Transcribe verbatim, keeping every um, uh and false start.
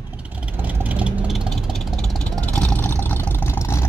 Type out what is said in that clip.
(no speech)